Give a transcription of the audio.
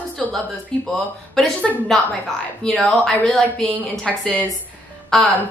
Still love those people, but it's just like not my vibe, you know? I really like being in Texas.